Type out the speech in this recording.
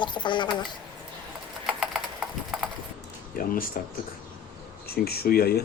Küçük somunlardan var. Yanlış taktık. Çünkü şu yayı.